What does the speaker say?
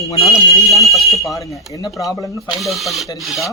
உங்களால் முடியுதான்னு ஃபஸ்ட்டு பாருங்கள். என்ன ப்ராப்ளம்னு ஃபைண்ட் அவுட் பண்ணி தெரிஞ்சுட்டா.